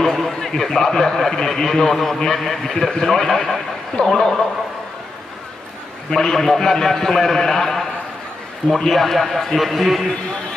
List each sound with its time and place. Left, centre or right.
0.0 s a man's voice: centre
3.3 s a man's voice: centre
4.0 s a man's voice: left
6.0 s a man's voice: centre